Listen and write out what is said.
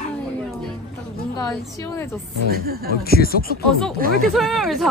뭔가 시원해졌어. 어, 귀에 쏙쏙 왜 이렇게 설명을 잘.